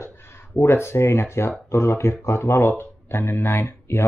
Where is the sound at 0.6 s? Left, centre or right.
Left.